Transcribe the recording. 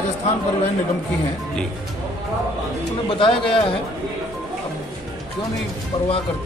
राजस्थान परिवहन निगम की हैं जी। उन्हें बताया गया है, अब क्यों नहीं परवाह करते।